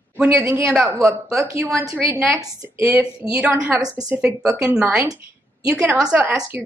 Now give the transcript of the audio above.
When you're thinking about what book you want to read next, if you don't have a specific book in mind, you can also ask your